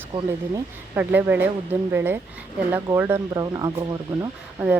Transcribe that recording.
ಬೇಯಿಸ್ಕೊಂಡಿದ್ದೀನಿ. ಕಡಲೆಬೇಳೆ, ಉದ್ದಿನಬೇಳೆ ಎಲ್ಲ ಗೋಲ್ಡನ್ ಬ್ರೌನ್ ಆಗೋವರೆಗೂ ಒಂದು.